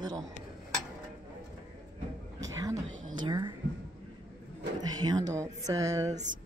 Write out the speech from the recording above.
Little candle holder with a handle. It says